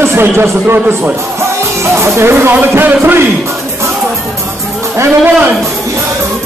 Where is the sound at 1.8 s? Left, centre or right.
Right.